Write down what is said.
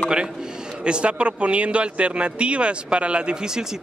Está proponiendo alternativas para la difícil situación.